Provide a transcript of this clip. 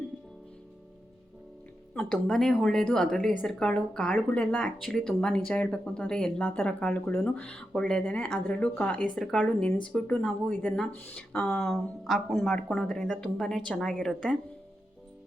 ತುಂಬಾ ಒಳ್ಳೆಯದು. ಅದರಲ್ಲೂ ಹೆಸರುಕಾಳು ಕಾಳುಗಳೆಲ್ಲ ಆ್ಯಕ್ಚುಲಿ ತುಂಬ ನಿಜ ಹೇಳಬೇಕು ಅಂತಂದರೆ ಎಲ್ಲ ಥರ ಕಾಳುಗಳೂ ಒಳ್ಳೆಯದೇ. ಅದರಲ್ಲೂ ಹೆಸ್ರುಕಾಳು ನೆನೆಸ್ಬಿಟ್ಟು ನಾವು ಇದನ್ನು ಹಾಕ್ಕೊಂಡು ಮಾಡ್ಕೊಳೋದ್ರಿಂದ ತುಂಬಾ ಚೆನ್ನಾಗಿರುತ್ತೆ.